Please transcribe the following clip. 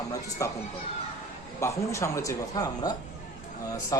সাম্রাজ্য স্থাপন করে। বাহমনি সাম্রাজ্যের কথা আমরা।